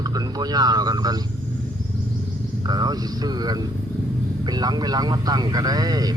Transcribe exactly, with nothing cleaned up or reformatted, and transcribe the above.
กันบ่ยากหรอกกันกัน ก็เฮาสิซื้อกัน เป็นหลังเป็นหลังมาตั้งก็ได้